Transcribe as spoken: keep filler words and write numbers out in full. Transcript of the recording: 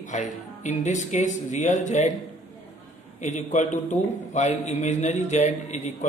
I. In this case, real Z is equal to two while imaginary Z is equal